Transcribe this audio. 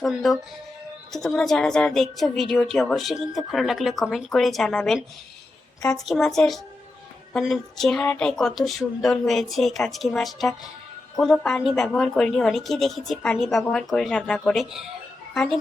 পছন্দ। তো তোমরা যারা যারা দেখছো ভিডিওটি অবশ্যই কিন্তু ভালো লাগলে কমেন্ট করে জানাবেন। কাচকি মাছের মানে চেহারাটাই কত সুন্দর হয়েছে। এই কাচকি মাছটা কোনো পানি ব্যবহার করিনি, অনেকেই দেখেছি পানি ব্যবহার করে রান্না করে। পানি।